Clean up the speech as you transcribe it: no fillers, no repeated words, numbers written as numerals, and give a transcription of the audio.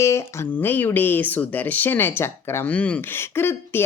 അങ്ങയുടെ സുദർശന ചക്രം. കൃത്യ.